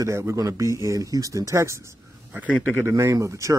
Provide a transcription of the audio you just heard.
That we're going to be in Houston, Texas. I can't think of the name of the church.